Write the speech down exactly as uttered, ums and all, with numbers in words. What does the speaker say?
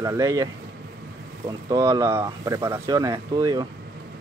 Las leyes, con todas las preparaciones, estudios.